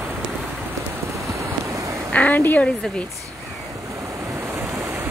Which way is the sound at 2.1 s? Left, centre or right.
Left.